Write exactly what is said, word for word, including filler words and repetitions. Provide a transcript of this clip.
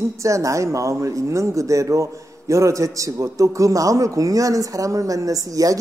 진짜 나의 마음을 있는 그대로 열어제치고 또 그 마음을 공유하는 사람을 만나서 이야기.